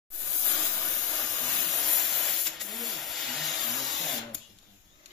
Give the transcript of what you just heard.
(no speech)